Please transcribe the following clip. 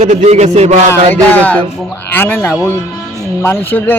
দিয়ে গেছে বা কারা দিয়ে গেছে? আনে না, ওই মানুষের।